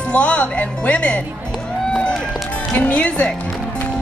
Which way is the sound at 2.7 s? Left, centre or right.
Left.